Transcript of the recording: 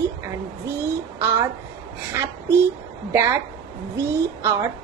And we are happy that we are.